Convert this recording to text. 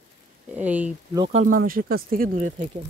এই লোকাল মানুষের কাছ থেকে দূরে থাকেন।